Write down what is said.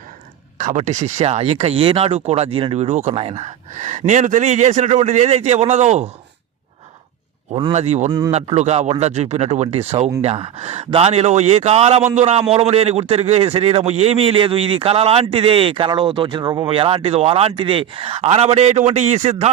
కాబట్టి శిష్య, ఇంకా ఏనాడు కూడా దీనిని విడువకు నాయన. నేను తెలియజేసినటువంటిది ఏదైతే ఉన్నదో ఉన్నది ఉన్నట్లుగా ఉండజూపినటువంటి సంజ్ఞ, దానిలో ఏ కాలమందు నా మూలము లేని గుర్తెరిగే శరీరము ఏమీ లేదు. ఇది కల లాంటిదే, కలలో తోచిన రూపము ఎలాంటిదో అలాంటిదే అనబడేటువంటి ఈ సిద్ధాంతం.